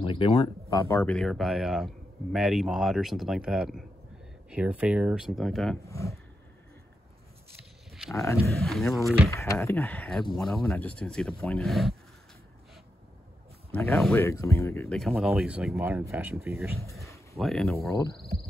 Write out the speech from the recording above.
Like, they weren't by Barbie, they were by Maddie Maud or something like that. Hairfare or something like that. I never really had, I think I had one of them and I just didn't see the point in it. And I got wigs. I mean, they come with all these like modern fashion figures. What in the world?